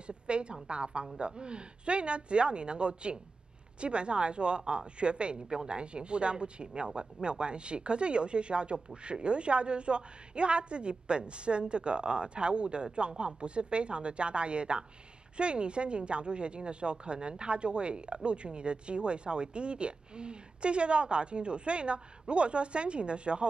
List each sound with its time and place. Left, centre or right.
0.0 s a woman's voice: right